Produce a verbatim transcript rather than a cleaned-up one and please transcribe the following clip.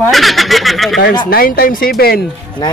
Times nine times seven.